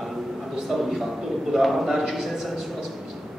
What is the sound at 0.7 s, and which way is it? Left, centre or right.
A woman's voice, centre.